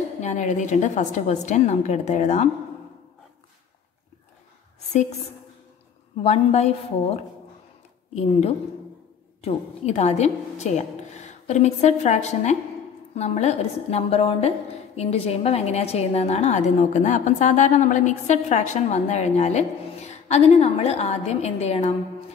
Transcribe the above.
ഞാൻ എഴുതിയിട്ടുണ്ട്. First question നമുക്ക് എടുത്ത് എഴുതാം. 6 1/4 into 2. ഇതാദ്യം ചെയ്യാം. ഒരു മിക്സഡ് ഫ്രാക്ഷനെ നമ്മൾ ഒരു നമ്പർ കൊണ്ട് ഇൻറ്റു ചെയ്യുമ്പം എങ്ങനെയാണ് ചെയ്യുന്നതെന്നാണ് ആദ്യം നോക്കുന്നത്. അപ്പം സാധാരണ നമ്മൾ മിക്സഡ് ഫ്രാക്ഷൻ വന്നു കഴിഞ്ഞാൽ അതിന് നമ്മൾ ആദ്യം എന്ത് ചെയ്യണം?